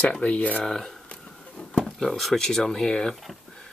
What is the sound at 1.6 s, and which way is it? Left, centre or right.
Speech, centre.